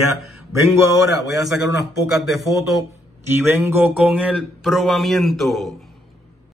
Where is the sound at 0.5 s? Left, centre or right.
Centre.